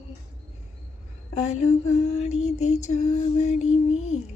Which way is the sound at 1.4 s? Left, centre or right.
Left.